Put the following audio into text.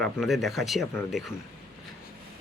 আপনাদের দেখাচ্ছি, আপনারা দেখুন।